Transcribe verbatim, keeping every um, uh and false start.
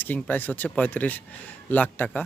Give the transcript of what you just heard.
Asking price হচ্ছে পঁয়ত্রিশ লাখ টাকা।